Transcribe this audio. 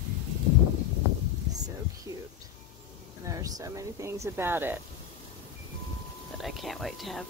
So cute. And there are so many things about it that I can't wait to have.